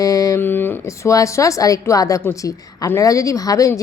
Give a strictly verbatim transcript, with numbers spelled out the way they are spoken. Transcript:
সোয়া sauce আর একটু আদা কুচি। আপনারা যদি ভাবেন।